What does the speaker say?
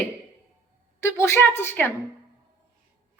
তুই বসে আছিস কেন?